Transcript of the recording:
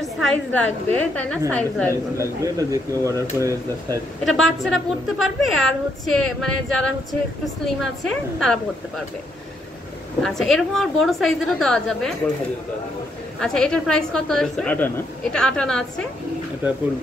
Size লাগবে, তাই না? সাইজ লাগবে, এটা যে কেউ অর্ডার করে সাইজ। এটা বাচ্চারা পরতে পারবে, আর হচ্ছে মানে যারা হচ্ছে একটু স্লিম আছে তারা পরতে পারবে। আচ্ছা, এরকম আর বড় সাইজেরও দেওয়া যাবে। বড় সাইজের দেওয়া যাবে। আচ্ছা, এটার প্রাইস কত আসবে? 8 আনা। এটা 8 আনা আছে। এটা।